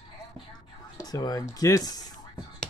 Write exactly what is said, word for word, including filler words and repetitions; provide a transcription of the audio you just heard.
So I guess.